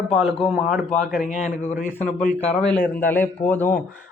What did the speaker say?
பாலுக்கோ மாடு பார்க்குறீங்க, எனக்கு ஒரு ரீசனபிள் கறவையில் இருந்தாலே போதும்.